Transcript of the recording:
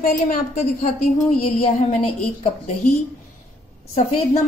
पहले मैं आपको दिखाती हूँ, ये लिया है मैंने 1 कप दही, सफेद नमक।